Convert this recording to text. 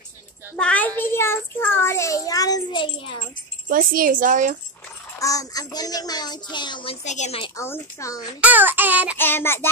My video is called Ayana's Video. What's yours, Ariel? I'm gonna make my own channel once I get my own phone. Oh, and